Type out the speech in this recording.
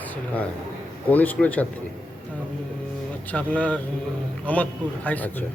হ্যাঁ, কোন স্কুলের ছাত্রী? হচ্ছে আপনার আমাদপুর হাই স্কুল। আচ্ছা।